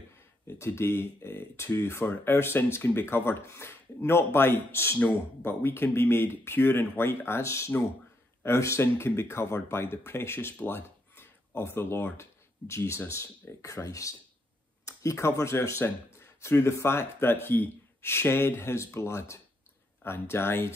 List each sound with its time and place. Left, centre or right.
0.5 s speech: left